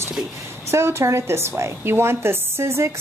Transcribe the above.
To be. So turn it this way. You want the Sizzix.